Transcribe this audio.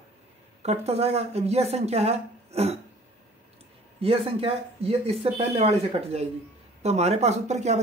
कटता जाएगा। अब यह संख्या है, ये संख्या ये इससे पहले वाले से कट जाएगी, तो हमारे पास ऊपर क्या।